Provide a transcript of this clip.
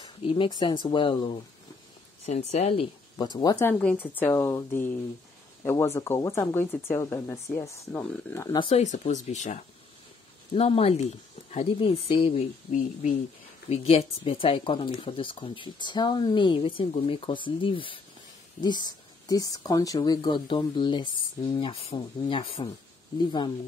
It makes sense well, oh, sincerely. But what I'm going to tell the, what's it called? What I'm going to tell them is yes, no, not so it's supposed to be, sha. Normally, had it been say we get better economy for this country, tell me wetin go make us leave this country where God don't bless nyafu nyafu, leave am.